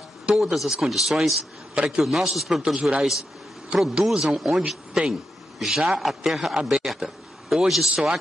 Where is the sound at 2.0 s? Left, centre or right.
Centre.